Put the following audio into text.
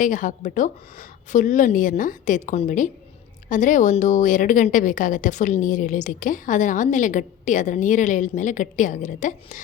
ಹಾಕಿಬಿಟ್ಟು ಫುಲ್ಲು ನೀರನ್ನ ತೆಗೆದ್ಕೊಂಡ್ಬಿಡಿ. ಅಂದರೆ ಒಂದು 2 ಗಂಟೆ ಬೇಕಾಗುತ್ತೆ ಫುಲ್ ನೀರು ಇಳಿಯೋದಕ್ಕೆ. ಅದನ್ನಾದಮೇಲೆ ಗಟ್ಟಿ, ಅದರ ನೀರೆಲ್ಲ ಇಳಿದ್ಮೇಲೆ ಗಟ್ಟಿ ಆಗಿರುತ್ತೆ.